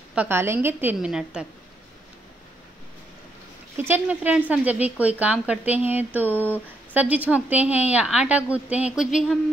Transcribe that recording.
पका लेंगे 3 मिनट तक। किचन में फ्रेंड्स हम जब भी कोई काम करते हैं तो सब्जी छोंकते हैं या आटा गूंथते हैं, कुछ भी हम।